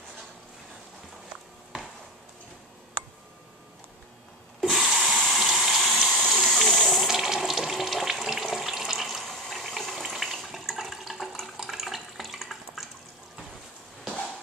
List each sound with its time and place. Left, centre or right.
4.6 s sink: centre
6.3 s hiss: centre
6.7 s water: centre